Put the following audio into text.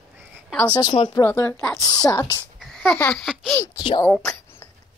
That was just my brother. That sucks. Joke.